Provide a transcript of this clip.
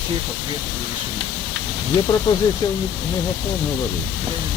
Все последствия решений. Є пропозиція в мегафон говорити.